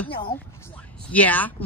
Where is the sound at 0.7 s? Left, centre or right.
Centre.